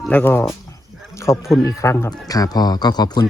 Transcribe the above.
แล้วก็ขอบคุณอีกครั้งครับ ครับพ่อก็ขอบคุณ